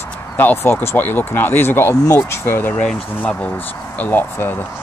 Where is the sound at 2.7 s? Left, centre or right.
Centre.